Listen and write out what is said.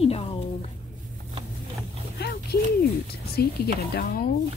Dog. How cute. So you could get a dog.